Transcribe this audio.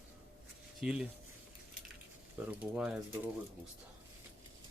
В тілі перебуває здоровий глузд.